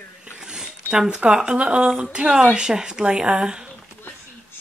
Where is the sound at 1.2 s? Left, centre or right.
Right.